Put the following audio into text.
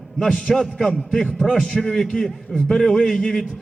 Нащадкам тих пращурів, які зберегли її від